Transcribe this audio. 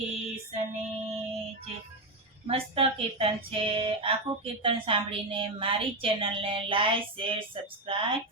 જય. મસ્ત કીર્તન છે. આખું કીર્તન સાંભળીને મારી ચેનલને like, share, subscribe.